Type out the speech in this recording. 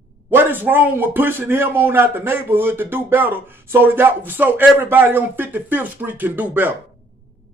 What is wrong with pushing him on out the neighborhood to do better so everybody on 55th Street can do better?